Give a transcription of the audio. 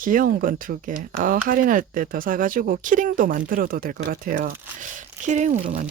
귀여운 건 2개. 아, 할인할 때 더 사가지고 키링도 만들어도 될 것 같아요. 키링으로.